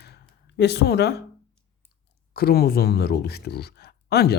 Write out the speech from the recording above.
Ve sonra kromozomları oluşturur. Ancak